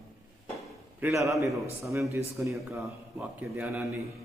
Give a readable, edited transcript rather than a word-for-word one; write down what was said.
ప్రియులారా, మీరు సమయం తీసుకుని యొక్క వాక్య ధ్యానాన్ని.